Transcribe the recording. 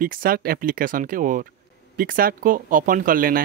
PicsArt application के ओर। PicsArt को open कर लेना।